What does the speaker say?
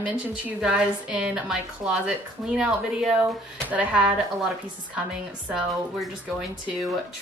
I mentioned to you guys in my closet clean out video that I had a lot of pieces coming, so we're just going to